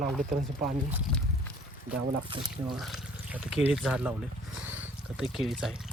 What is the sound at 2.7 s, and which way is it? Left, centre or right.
Speech, centre.